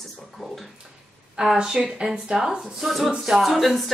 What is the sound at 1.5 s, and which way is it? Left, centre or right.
Speech, centre.